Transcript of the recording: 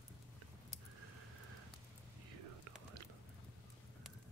You know I love you.